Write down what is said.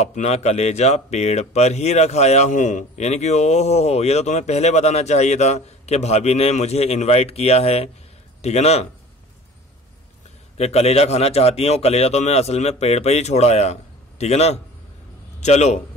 अपना कलेजा पेड़ पर ही रख आया हूँ। यानी कि ओ हो, ये तो तुम्हें पहले बताना चाहिए था कि भाभी ने मुझे इनवाइट किया है, ठीक है ना, कि कलेजा खाना चाहती हूँ, कलेजा तो मैं असल में पेड़ पर ही छोड़ आया, ठीक है ना। चलो।